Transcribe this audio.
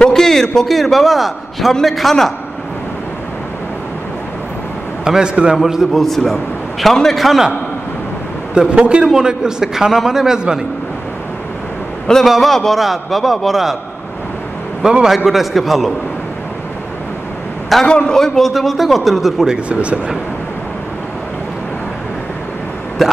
ফকির ফকির বাবা সামনে খানা। আমি আজকে মসজিদে বলছিলাম সামনে খানা, তো ফকির মনে করছে খানা মানে মেজবানি। বলে বাবা বরাত, বাবা বরাত, বাবা ভাগ্যটা আজকে ভালো। এখন ওই বলতে বলতে গর্তের ভিতর পড়ে গেছে বেচারা।